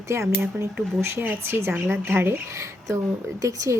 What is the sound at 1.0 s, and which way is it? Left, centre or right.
Speech, right.